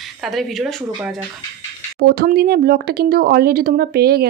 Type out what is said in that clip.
তাড়াতাড়ি ভিডিওটা শুরু করা যাক। প্রথম দিনের ব্লগটা কিন্তু অলরেডি তোমরা পেয়ে গেছো।